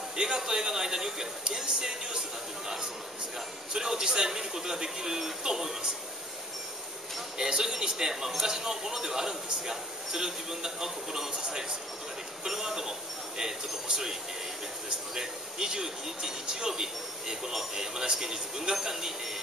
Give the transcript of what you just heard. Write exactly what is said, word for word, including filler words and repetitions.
映画と映画の間によくやる県政ニュースなんていうのがあるそうなんですが、それを実際に見ることができると思います。えー、そういうふうにして、まあ、昔のものではあるんですが、それを自分の心の支えにすることができる。これもなんかも、えー、ちょっと面白い、えー、イベントですので、にじゅうににち日曜日、えー、この、えー、山梨県立文学館に、えー